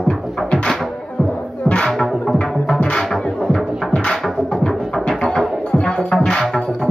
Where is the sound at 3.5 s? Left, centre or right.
Centre.